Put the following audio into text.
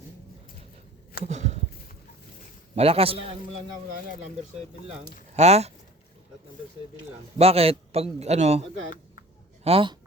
Malakas. Walaan mo lang na wala na, number 7 lang. Ha? At number 7 lang. Bakit? Pag ano? Agad. Ha?